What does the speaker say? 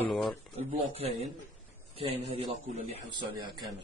ال noir. ال blanc كاين هذه la couleur اللي يحوسوا عليها كامل.